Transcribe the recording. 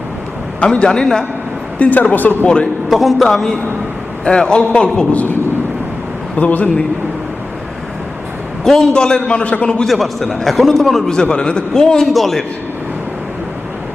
আমি জানি না, 3-4 বছর পরে, তখন তো আমি অল্প অল্প হুজুর, কথা বোঝেননি, কোন দলের মানুষ এখনো বুঝে পারছে না, এখনো তো মানুষ বুঝে পারে না কোন দলের।